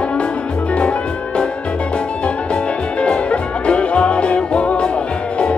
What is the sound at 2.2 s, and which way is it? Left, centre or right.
Music, left.